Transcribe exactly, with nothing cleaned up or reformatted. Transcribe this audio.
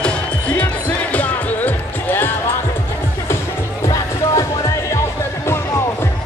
vierzehn Jahre. Ja, Wahnsinn. Backside hundertachtzig aus der Pool raus.